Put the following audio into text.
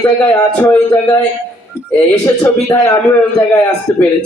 জায়গায় আছো, এই জায়গায় এসেছো বিধায় আমিও ওই জায়গায় আসতে পেরেছি।